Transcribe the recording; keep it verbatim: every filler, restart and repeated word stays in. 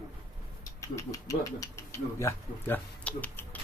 Dur dur bırak bırak. Dur. Gel gel.